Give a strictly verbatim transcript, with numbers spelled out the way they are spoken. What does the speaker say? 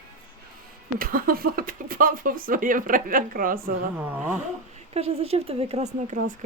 Папа, папу в своє время красила. Ага. Каже, зачем тобі красна краска?